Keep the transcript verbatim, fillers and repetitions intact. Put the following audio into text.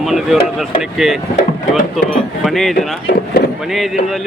ಅಮ್ಮನ ದೇವರ ದರ್ಶನಕ್ಕೆ ಇವತ್ತು ಕೊನೆಯ ದಿನ. ಕೊನೆಯ ದಿನದಲ್ಲಿ.